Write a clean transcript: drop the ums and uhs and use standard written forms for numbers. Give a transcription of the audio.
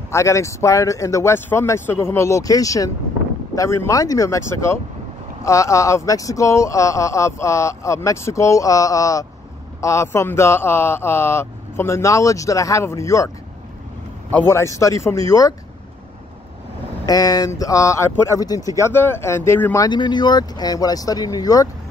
I got inspired in the West from Mexico, from a location that reminded me of Mexico, from the knowledge that I have of New York, of what I study from New York, and I put everything together, and they reminded me of New York and what I studied in New York.